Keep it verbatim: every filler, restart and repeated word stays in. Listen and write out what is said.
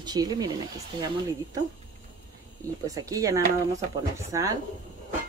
Chile, miren, aquí está ya molidito. Y pues aquí ya nada más vamos a poner sal.